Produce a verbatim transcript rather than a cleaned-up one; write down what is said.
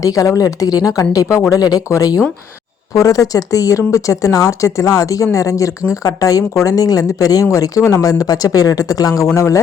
அதிக அளவில் எடுத்துக்கிட்டிங்கன்னா கண்டிப்பாக உடல் எடை குறையும். புரதச்சத்து, இரும்பு சத்து, நார்ச்சத்துலாம் அதிகம் நிறைஞ்சிருக்குங்க. கட்டாயம் குழந்தைங்கலேருந்து பெரியவங்க வரைக்கும் நம்ம இந்த பச்சை பயிறு எடுத்துக்கலாங்க உணவில்.